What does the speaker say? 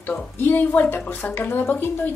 Ida y vuelta por San Carlos de Apoquindo y